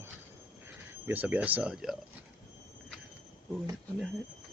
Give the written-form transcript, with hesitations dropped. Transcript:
Biasa-biasa aja. Oh, nya manah nya.